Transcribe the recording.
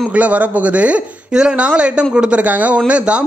வரப்போகுது. இதில் 4 ஐட்டம் கொடுத்துருக்காங்க. ஒன்று.